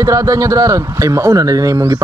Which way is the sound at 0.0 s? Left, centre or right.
Right.